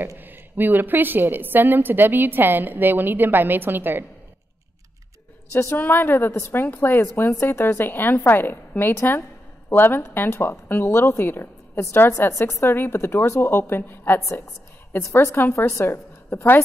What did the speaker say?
We would appreciate it. Send them to W10. They will need them by May 23rd. Just a reminder that the spring play is Wednesday, Thursday, and Friday, May 10th, 11th, and 12th in the Little Theater. It starts at 6:30, but the doors will open at 6. It's first come, first serve. The price